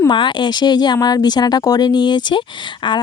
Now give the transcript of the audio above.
মা এসে এই যে আমার বিছানাটা করে নিয়েছে। আর।